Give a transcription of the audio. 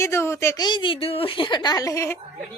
દીધું તે કહી દીધું ના લે.